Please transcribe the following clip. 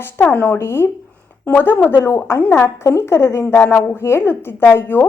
ಕಷ್ಟ ನೋಡಿ. ಮೊದಮೊದಲು ಅಣ್ಣ ಕನಿಕರದಿಂದ ನಾವು ಹೇಳುತ್ತಿದ್ದ.